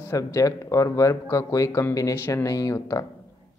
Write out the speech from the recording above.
Subject और verb का कोई कम्बिनेशन नहीं होता।